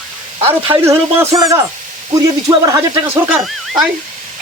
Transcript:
আরো থাইলে হলো 500 টাকা করিয়ে দিছু, আবার 1000 টাকা সরকার। আই.